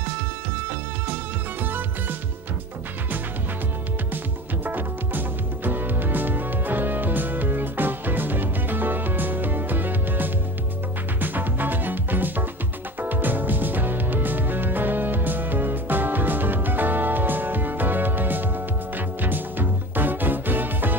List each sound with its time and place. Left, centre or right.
1.6 s music: right
4.6 s music: right